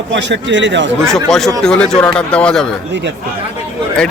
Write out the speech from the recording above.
65 হলে দেওয়া যাবে। 265 হলে জোড়াটা দেওয়া যাবে। দুইটা।